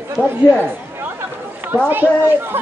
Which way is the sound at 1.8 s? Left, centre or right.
Right.